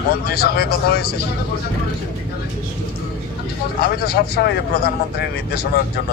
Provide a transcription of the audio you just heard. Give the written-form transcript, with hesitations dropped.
মন্ত্রীর সঙ্গে কথা হয়েছে। আমি তো সবসময় যে প্রধানমন্ত্রীর নির্দেশনার জন্য।